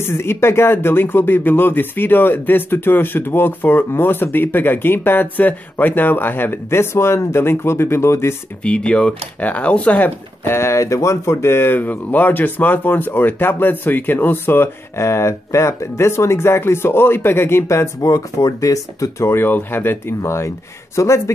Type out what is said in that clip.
This is iPega, the link will be below this video. This tutorial should work for most of the iPega gamepads. Right now I have this one, the link will be below this video. I also have the one for the larger smartphones or a tablet, so you can also map this one exactly. So all iPega gamepads work for this tutorial, have that in mind. So let's begin.